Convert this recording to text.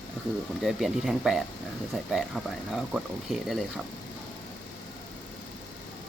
ก็คือผมจะไปเปลี่ยนที่แท่ง8นะคือใส่ 8 เข้าไปแล้วก็กดโอเคได้เลยครับ